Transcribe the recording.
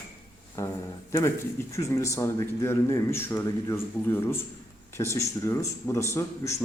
Demek ki 200 milisaniyedeki değeri neymiş? Şöyle gidiyoruz, buluyoruz, kesiştiriyoruz. Burası 3.